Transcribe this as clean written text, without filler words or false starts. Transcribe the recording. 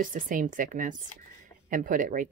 Just the same thickness, and put it right